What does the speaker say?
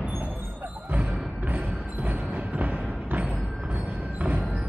(no speech)